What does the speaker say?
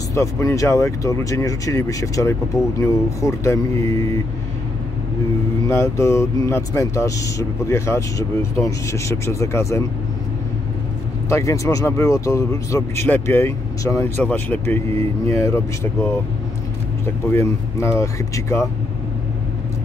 To w poniedziałek, to ludzie nie rzuciliby się wczoraj po południu hurtem i na cmentarz, żeby podjechać, żeby zdążyć jeszcze przed zakazem. Tak więc można było to zrobić lepiej, przeanalizować lepiej i nie robić tego, że tak powiem, na chybcika.